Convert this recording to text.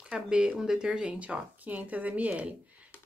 caber um detergente, ó, 500 ml.